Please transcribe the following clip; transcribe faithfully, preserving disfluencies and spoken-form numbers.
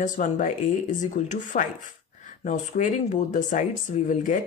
Minus one by a is equal to five. Now squaring both the sides, we will get